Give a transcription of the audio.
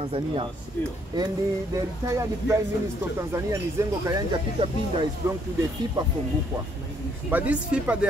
Tanzania. And the retired Prime Minister of Tanzania, Mizengo Kayanja Peter Pinda, is belong to the Fipa from Rukwa. But this Fipa, they